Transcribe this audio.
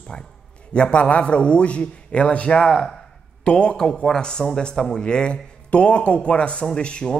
Pai. E a palavra hoje, ela já toca o coração desta mulher, toca o coração deste homem.